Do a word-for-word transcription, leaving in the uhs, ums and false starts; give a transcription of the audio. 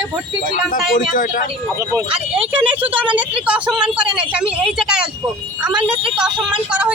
ভর্তি ছিলাম, তাই আমি আসতে পারিনি। আর এইখানে শুধু আমার নেত্রীকে অসম্মান করে নাই যে আমি এই জায়গায় আসবো, আমার নেত্রীকে অসম্মান করা।